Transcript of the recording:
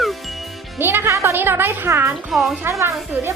นี่นะคะ ตอนนี้เราได้ฐานของชั้นวางหนังสือเรียบ